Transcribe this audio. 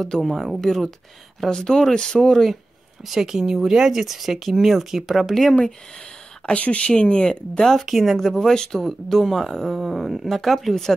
Дома. Уберут раздоры, ссоры, всякие неурядицы, всякие мелкие проблемы, ощущение давки. Иногда бывает, что дома накапливается.